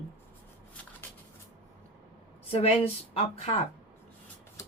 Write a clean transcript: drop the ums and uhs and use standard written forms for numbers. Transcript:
Seven of Cups.